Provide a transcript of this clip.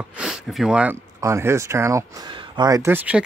if you want on his channel. All right, this chick.